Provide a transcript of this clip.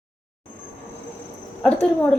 അടുത്തൊരു മോഡൽ.